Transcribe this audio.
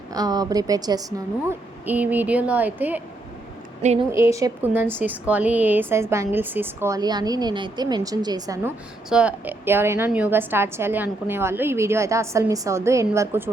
Prepare చేస్తున్నాను. ఈ వీడియోలో అయితే నేను ఏ షేప్ కుందన్స్ తీసుకోవాలి, ఏ సైజ్ బ్యాంగిల్స్ తీసుకోవాలి అని నేనైతే మెన్షన్ చేశాను. సో ఎవరైనా న్యూగా స్టార్ట్ చేయాలి అనుకునే వాళ్ళు ఈ వీడియో అయితే అస్సలు మిస్ అవ్వద్దు, ఎండ్ వరకు.